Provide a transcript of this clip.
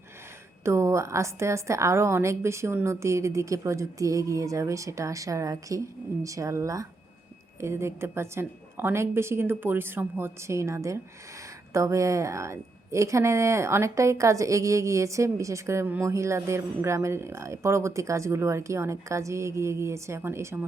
তো আস্তে আস্তে আরও অনেক বেশি উন্নতির দিকে প্রযুক্তি এগিয়ে যাবে, সেটা আশা রাখি ইনশাআল্লাহ। এই যে দেখতে পাচ্ছেন অনেক বেশি কিন্তু পরিশ্রম হচ্ছে এনাদের। তবে এখানে অনেকটাই কাজ এগিয়ে গিয়েছে, বিশেষ করে মহিলাদের গ্রামের পরবর্তী কাজগুলো আর কি, অনেক কাজই এগিয়ে গিয়েছে এখন এই সমস্ত।